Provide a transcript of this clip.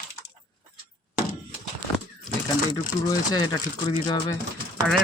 এখানটা একটু একটু রয়েছে, এটা ঠিক করে দিতে হবে। আর।